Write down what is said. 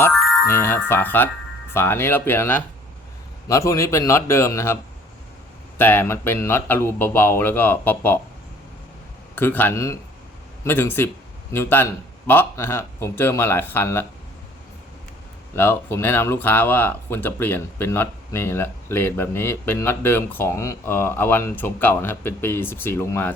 น็อตนี่ครับฝาคลัตช์ฝานี้เราเปลี่ยนแล้วนะ น็อตพวกนี้เป็นน็อตเดิมนะครับ แต่มันเป็นน็อตอลูเบาๆ แล้วก็เปาะๆคือขัน ไม่ถึง 10 นิวตันเปาะนะฮะผมเจอมาหลายคันแล้ว แล้วผมแนะนำลูกค้าว่าควรจะเปลี่ยนเป็นน็อตนี่แหละเลทแบบนี้เป็นน็อตเดิมของอวันโฉมเก่านะครับ เป็นปี 14 ลงมา